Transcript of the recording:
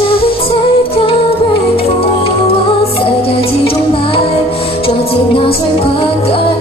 Shall we take a break for a while？世界之中擺，再節那雖骨。